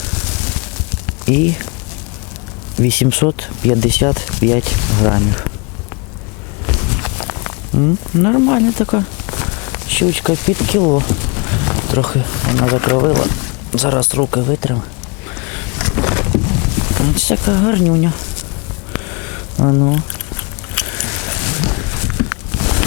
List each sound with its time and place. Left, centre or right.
1.2 s speech: centre
2.8 s speech: centre
6.7 s speech: centre
15.8 s a sound: centre
19.6 s speech: centre
20.7 s a sound: centre